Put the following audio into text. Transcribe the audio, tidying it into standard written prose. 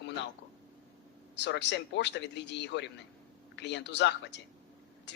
Комуналку. 47. Пошта від Лідії Ігорівни. Клієнт у захваті.